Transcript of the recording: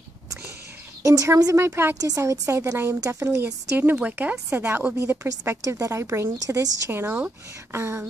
In terms of my practice, I would say that I am definitely a student of Wicca, so that will be the perspective that I bring to this channel.